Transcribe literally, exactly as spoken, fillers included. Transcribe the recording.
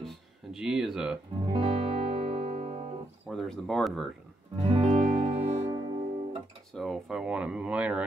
A G is a, or there's the barred version. So if I want a minor, I